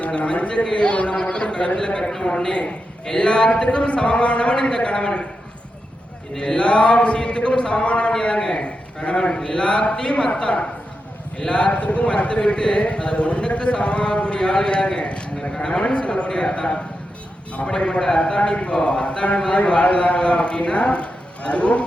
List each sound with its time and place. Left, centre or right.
0.2 s a man's voice: left
2.0 s a man's voice: centre
6.3 s a man's voice: centre